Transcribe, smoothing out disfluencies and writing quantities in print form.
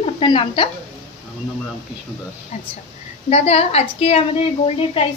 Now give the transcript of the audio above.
আপনার নামটা? আমার নাম রামকৃষ্ণ দাস। আচ্ছা দাদা, আজকে আমাদের গোল্ডের প্রাইস।